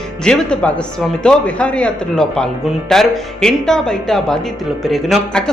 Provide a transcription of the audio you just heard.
జీవిత భాగస్వామితో విహారయాత్రలో పాల్గొంటారు. ఇంటా బయట బాధ్యతలు పెరుగును.